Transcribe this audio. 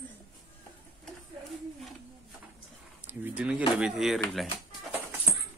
बिदिनो गेलेबाय थायो ओरैलाय।